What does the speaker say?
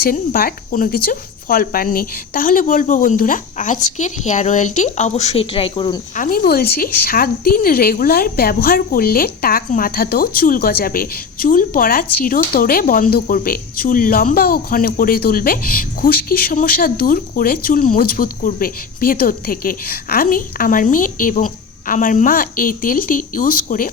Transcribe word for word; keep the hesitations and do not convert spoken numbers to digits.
But কোনো কিছু ফল পাননি, তাহলে বলবো বন্ধুরা, আজকের হেয়ার অয়েলটি অবশ্যই ট্রাই করুন। আমি বলছি, সাত দিন রেগুলার ব্যবহার করলে টাক মাথাতেও চুল গজাবে, চুল পড়া চিরতরে বন্ধ করবে, চুল লম্বা ও ঘন করে তুলবে, খুশকির সমস্যা দূর করে চুল মজবুত করবে ভেতর থেকে। আমি, আমার মেয়ে এবং আমার মা এই তেলটি ইউজ করে।